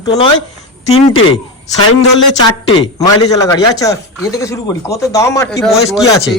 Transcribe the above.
দুটো নয়, তিনটে, সাইন ধরলে চারটে মাইলেজ ওয়ালা গাড়ি। আচ্ছা, এ থেকে শুরু করি, কত দাম আর কি বয়স কি আছে?